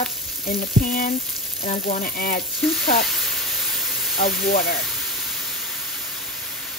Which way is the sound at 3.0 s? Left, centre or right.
Centre.